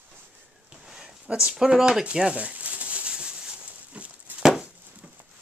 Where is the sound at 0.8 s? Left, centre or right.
Centre.